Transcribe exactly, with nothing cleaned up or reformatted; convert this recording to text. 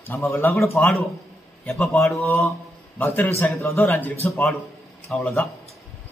நம்ம எல்லாம் கூட பாடுவோம். எப்ப பாடுவோம்? பக்தர்கள் சங்கத்துல வந்து ஒரு அஞ்சு நிமிஷம் பாடுவோம், அவ்வளவுதான்.